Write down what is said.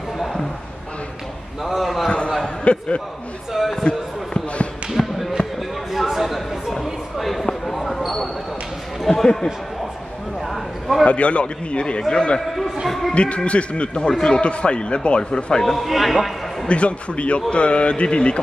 No. It's a sportsmanlike. The new rules say that. Ja, de har laget nye regler om det. De to siste minuttene har du ikke lov til å feile bare for å feile. Ikke sant? Fordi at de vil ikke.